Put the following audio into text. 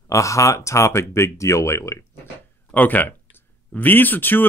a hot topic big deal lately. Okay. These are two